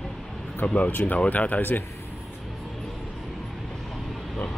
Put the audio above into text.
咁就轉頭去睇一睇先。